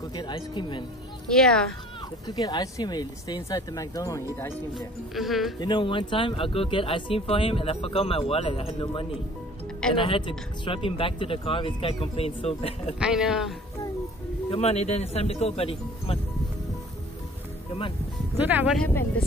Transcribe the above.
Go get ice cream, man. Yeah. Let's go get ice cream and stay inside the McDonald's and eat ice cream there. You know, one time I go get ice cream for him and I forgot my wallet. I had no money. And I had to strap him back to the car. This guy complained so bad. I know. Come on, Aiden, it's time to go, buddy. Come on. Come on. Luna, what happened? The